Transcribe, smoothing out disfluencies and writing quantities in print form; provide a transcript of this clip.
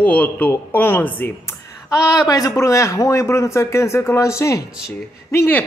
Outro, 11. Ah, mas o Bruno é ruim, Bruno não sei o que, não sei o que lá. Gente, ninguém é